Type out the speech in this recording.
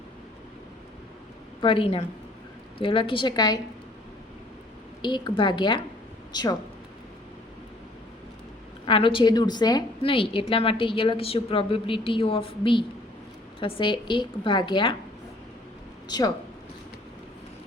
પરિણામ. તો એ લખી શકાય 1/6. આનો છેદ ઉડશે નહીં, એટલા માટે અહીંયા લખીશું પ્રોબેબિલિટી ઓફ બી થશે 1/6.